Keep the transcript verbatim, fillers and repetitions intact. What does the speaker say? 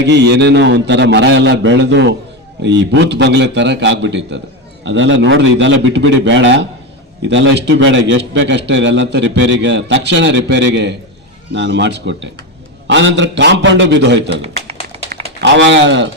ಏನೇನೋ ಒಂಥರ ಮರ ಎಲ್ಲ ಬೆಳೆದು ಈ ಬೂತ್ ಬಂಗ್ಲೆ ಥರಕ್ಕೆ ಆಗ್ಬಿಟ್ಟಿತ್ತು ಅದು. ಅದೆಲ್ಲ ನೋಡ್ರಿ, ಇದೆಲ್ಲ ಬಿಟ್ಬಿಡಿ, ಬೇಡ, ಇದೆಲ್ಲ ಎಷ್ಟು ಬೇಡ, ಎಷ್ಟು ಬೇಕಷ್ಟೇ ಇದೆಲ್ಲ ಅಂತ ರಿಪೇರಿಗೆ ತಕ್ಷಣ ರಿಪೇರಿಗೆ ನಾನು ಮಾಡಿಸ್ಕೊಟ್ಟೆ. ಆನಂತರ ಕಾಂಪೌಂಡು ಬಿದ್ದು ಹೋಯ್ತದು. ಆವಾಗ.